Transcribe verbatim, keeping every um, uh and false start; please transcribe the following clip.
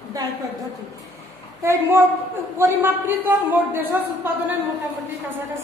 ব্যয় পদ্ধতি। এই মোট পরিমাপকৃত মোট দেশজ উৎপাদনের মোটামুটি কাছাকাছি।